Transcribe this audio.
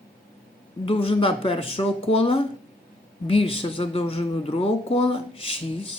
Довжина першого кола більша за довжину другого кола 6.